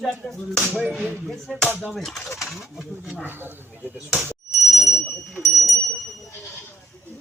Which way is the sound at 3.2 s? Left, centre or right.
Right.